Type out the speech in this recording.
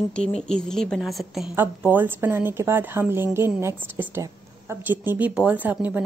T में easily बना सकते हैं। अब बॉल्स बनाने के बाद हम लेंगे नेक्स्ट स्टेप। अब जितनी भी बॉल्स आपने बना